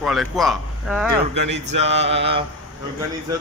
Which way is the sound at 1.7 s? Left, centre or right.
Centre.